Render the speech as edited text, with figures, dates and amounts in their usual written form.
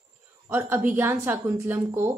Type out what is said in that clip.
और अभिज्ञान शाकुंतलम को